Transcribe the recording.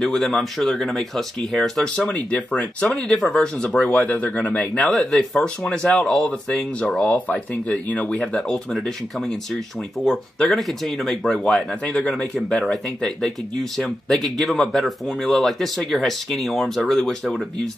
Do with him. I'm sure they're going to make Husky Harris. There's so many different versions of Bray Wyatt that they're going to make. Now that the first one is out, all the things are off. I think that, you know, we have that Ultimate Edition coming in Series 24. They're going to continue to make Bray Wyatt, and I think they're going to make him better. I think that they could use him. They could give him a better formula. Like, this figure has skinny arms. I really wish they would have used